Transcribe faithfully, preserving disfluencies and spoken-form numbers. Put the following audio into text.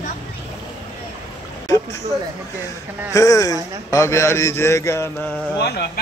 Hey, ọ bịara ije Ghana.